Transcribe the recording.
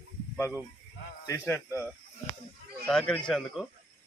మాకు చేసిన సహకరించినందుకు.